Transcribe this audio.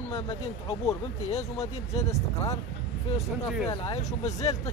مدينة عبور بامتياز ومدينة زاد استقرار في استقرار فيها العيش ومازالت.